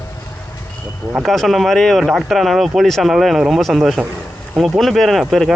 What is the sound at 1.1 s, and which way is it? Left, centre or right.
Speech, centre.